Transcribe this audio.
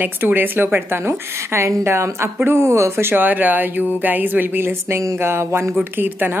Next 2 డేస్లో పెడతాను. And అప్పుడు for sure you guys will be listening one good Keerthana.